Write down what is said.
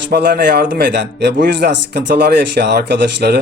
Kaçmalarına yardım eden ve bu yüzden sıkıntılar yaşayan arkadaşları.